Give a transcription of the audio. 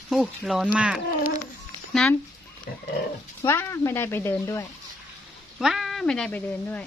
อู้ร้อนมาก นั้น ว้าไม่ได้ไปเดินด้วย ว้าไม่ได้ไปเดินด้วย